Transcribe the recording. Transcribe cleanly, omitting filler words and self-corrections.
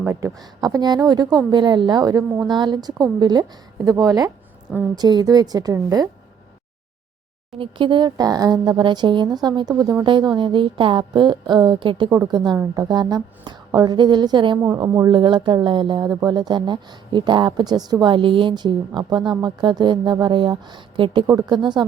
പറ്റും. അപ്പോൾ ഞാൻ ഒരു കൊമ്പിലല്ല, ഒരു മൂന്നാലഞ്ച് കൊമ്പിൽ ഇതുപോലെ ചെയ്ത് വെച്ചിട്ടുണ്ട്. എനിക്കിത് എന്താ പറയുക, ചെയ്യുന്ന സമയത്ത് ബുദ്ധിമുട്ടായി തോന്നിയത് ഈ ടാപ്പ് കെട്ടി കൊടുക്കുന്നതാണ് കേട്ടോ. കാരണം ഓൾറെഡി ഇതിൽ ചെറിയ മുള്ളുകളൊക്കെ ഉള്ളതല്ലേ, അതുപോലെ തന്നെ ഈ ടാപ്പ് ജസ്റ്റ് വലിയുകയും ചെയ്യും. അപ്പോൾ നമുക്കത് എന്താ പറയുക, കെട്ടിക്കൊടുക്കുന്ന